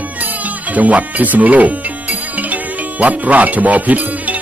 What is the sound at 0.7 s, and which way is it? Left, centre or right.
Speech, right.